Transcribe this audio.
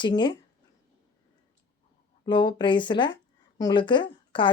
Low ப்ரைஸில் உங்களுக்கு.